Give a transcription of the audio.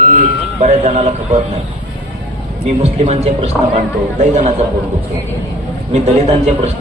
बऱ्याच जणाला खपत नाही. मी मुस्लिमांचे प्रश्न मांडतो, लई जणांचा पोट दुखतो. मी दलितांचे प्रश्न.